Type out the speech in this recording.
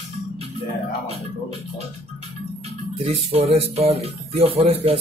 Ναι, άμα το τρώω, το φάω. Τρεις φορές πάλι. Δύο φορές.